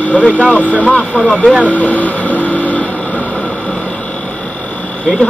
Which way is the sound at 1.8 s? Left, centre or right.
Left.